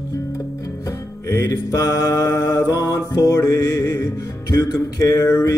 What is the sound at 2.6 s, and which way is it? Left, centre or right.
Music, left.